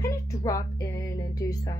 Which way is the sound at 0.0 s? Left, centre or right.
Centre.